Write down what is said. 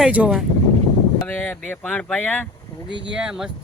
જોવા. હવે બે પાણ પાયા, ઉગી ગયા મસ્ત.